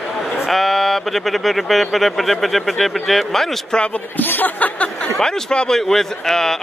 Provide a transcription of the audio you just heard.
Mine was probably with.